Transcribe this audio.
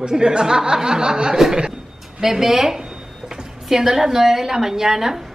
Bebé, siendo las 9 de la mañana,